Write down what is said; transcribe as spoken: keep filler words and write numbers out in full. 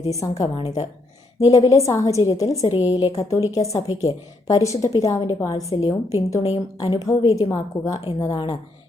സംഘമാണിത്. നിലവിലെ സാഹചര്യത്തിൽ സിറിയയിലെ കത്തോലിക്ക സഭയ്ക്ക് പരിശുദ്ധ പിതാവിന്റെ വാത്സല്യവും പിന്തുണയും അനുഭവവേദ്യമാക്കുക എന്നതാണ്.